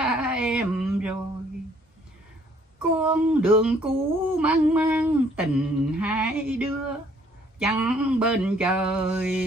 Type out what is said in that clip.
Em rồi. Con đường cũ mang mang tình hai đứa chẳng bên trời.